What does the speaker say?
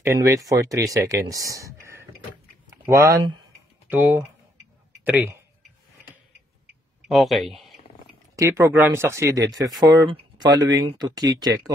And wait for 3 seconds. 1, 2, 3. Okay. Key programming succeeded. Perform following to key check.